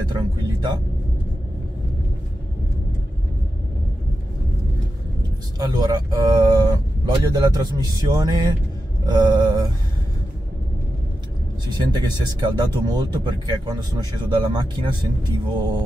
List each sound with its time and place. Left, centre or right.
0.1 s vehicle: centre
5.6 s speech: centre
11.6 s speech: centre